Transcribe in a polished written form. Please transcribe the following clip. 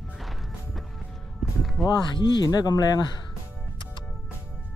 哇！依然都咁靚啊！